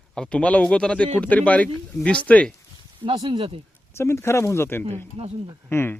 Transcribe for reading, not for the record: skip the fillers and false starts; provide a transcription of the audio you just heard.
आता तुम्हाला उगवताना ते कुठेतरी बारीक दिसतंय. नासून जाते. जमीन खराब होऊन जाते ना ते. नासून जाते.